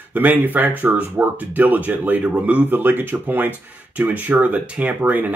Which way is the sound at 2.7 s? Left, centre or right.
Right.